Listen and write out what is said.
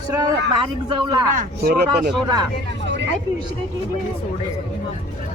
दुसरा बारीक जवला. सोरा पण आहे. सोडा. काय पिवशी काय केली?